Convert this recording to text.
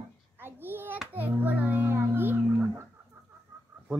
Allí este colo de allí.